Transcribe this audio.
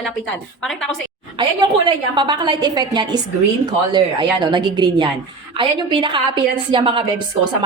Malapitan. Pakita ko sa Ayan yung kulay niya. Pa-backlight effect niyan is green color. Ayan o, nagi-green yan. Ayan yung pinaka-appearance niya, mga bebs ko, sa